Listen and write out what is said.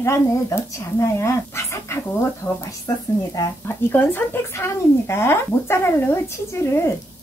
계란을 넣지 않아야 바삭하고 더 맛있었습니다. 이건 선택사항입니다. 모짜렐라 치즈를